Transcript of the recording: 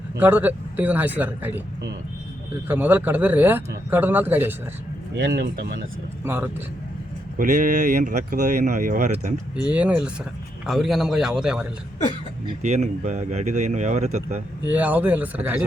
ಕಡ್ದು ಇದನ್ನ ಹಾಯ್ಸಿದಾರೆ ಗಾಡಿ. ಮೊದಲು ಕಡ್ದಿರ್ರಿ, ಕಡ್ದ ಮೇಲೆ ಗಾಡಿ ಹಾಯ್ಸಿದಾರೆ. ಏನು ನಿಮ್ಮ ತಮ್ಮನ ಹೆಸರು? ಮಾರುತಿ. ಕೊಲೆ ಏನು ರೊಕ್ಕದ ಏನು ವ್ಯವಹಾರ ಐತೇನು? ಏನೂ ಇಲ್ಲ ಸರ್, ಅವ್ರಿಗೆ ನಮ್ಗೆ ಯಾವುದೇ ವ್ಯವಹಾರ ಇಲ್ಲ. ಮತ್ತೇನು ಗಾಡಿದ ಏನು ವ್ಯವಹಾರ ಐತತ್ತ? ಯಾವುದೂ ಇಲ್ಲ ಸರ್ ಗಾಡಿ.